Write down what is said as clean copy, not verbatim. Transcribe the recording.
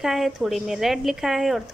है, थोड़े में रेड लिखा है और।